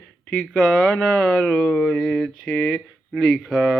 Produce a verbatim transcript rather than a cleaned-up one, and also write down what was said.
ঠিকানা রয়েছে লিখা।